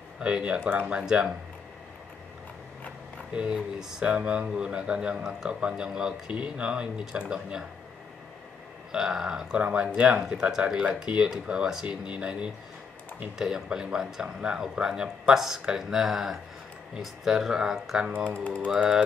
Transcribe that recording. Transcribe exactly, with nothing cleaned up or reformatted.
Oh, ini ya kurang panjang. Oke, bisa menggunakan yang agak panjang lagi. Nah, ini contohnya. Nah, kurang panjang, kita cari lagi yuk di bawah sini. Nah, ini ini yang paling panjang. Nah, ukurannya pas sekali. Nah, Mister akan membuat.